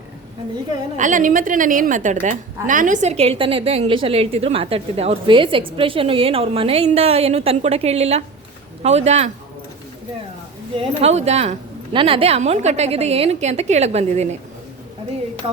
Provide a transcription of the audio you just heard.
ನಾನು ಈಗ ಏನು? ಅಲ್ಲ, ನಿಮ್ಮ ಹತ್ರ ನಾನು ಏನು ಮಾತಾಡಿದೆ? ನಾನು ಸರ್ ಕೇಳ್ತಾನೆ ಇದ್ದೆ, ಇಂಗ್ಲೀಷಲ್ಲಿ ಹೇಳ್ತಿದ್ರು, ಮಾತಾಡ್ತಿದ್ದೆ. ಅವ್ರ ಫೇಸ್ ಎಕ್ಸ್ಪ್ರೆಷನು ಏನು, ಅವ್ರ ಮನೆಯಿಂದ ಏನು ತಂದ್ಕೊಡಕ್ಕೆ ಹೇಳಲಿಲ್ಲ. ಹೌದಾ? ಈಗ ಏನು? ಹೌದಾ? ನಾನು ಅದೇ ಅಮೌಂಟ್ ಕಟ್ಟಾಗಿದೆ ಏನಕ್ಕೆ ಅಂತ ಕೇಳಕ್ಕೆ ಬಂದಿದ್ದೀನಿ. ಅದೇ.